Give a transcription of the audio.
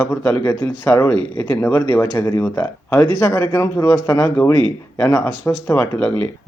तालुक्यातील सारोळे येथे नवरदेवाच्या घरी होता. हळदीचा कार्यक्रम सुरू असताना गवळी यांना अस्वस्थ वाटू लागले.